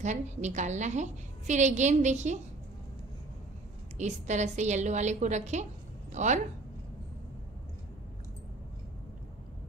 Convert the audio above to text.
घर निकालना है। फिर अगेन देखिए इस तरह से येलो वाले को रखें और।